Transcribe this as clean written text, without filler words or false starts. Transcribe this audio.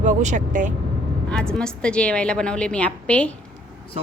बघू शकताय, आज मस्त जेवायला बनवले मी आप्पे.